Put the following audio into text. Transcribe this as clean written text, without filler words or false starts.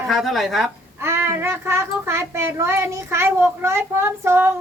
ราคาเท่าไหร่ครับ ราคาเขาขาย800อันนี้ขาย600พร้อมส่ง